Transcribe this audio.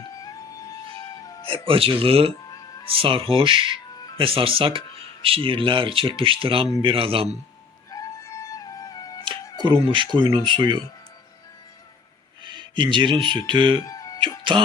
Hep acılı, sarhoş ve sarsak şiirler çırpıştıran bir adam. Kurumuş kuyunun suyu. İncirin sütü çoktan.